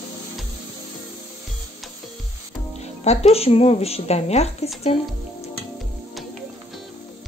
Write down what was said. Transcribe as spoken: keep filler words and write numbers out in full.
Потушим овощи до мягкости.